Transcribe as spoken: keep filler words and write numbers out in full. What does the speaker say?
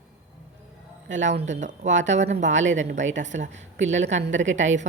ఎలా ఉంటుందో. వాతావరణం బాగాలేదండి బయట అసలు. పిల్లలకి అందరికీ టైఫాయిడ్.